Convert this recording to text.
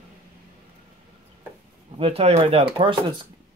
I'm going to tell you right now, the person that's